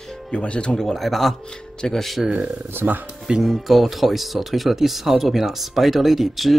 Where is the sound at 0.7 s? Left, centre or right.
Centre.